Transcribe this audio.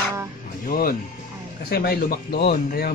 Ayun. Kasi may lubak doon. Kaya